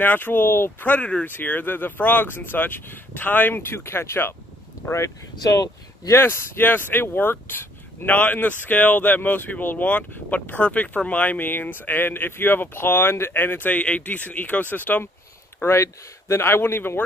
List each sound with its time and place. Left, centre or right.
0.0 s speech: left
5.4 s speech: left
6.1 s speech: left
15.6 s speech: left